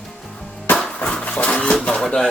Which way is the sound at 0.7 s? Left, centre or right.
Centre.